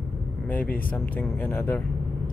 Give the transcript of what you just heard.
Maybe something another.